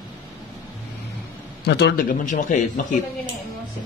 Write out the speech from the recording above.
Natural, daga man siya makita.